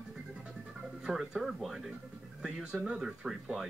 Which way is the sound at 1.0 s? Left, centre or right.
Centre.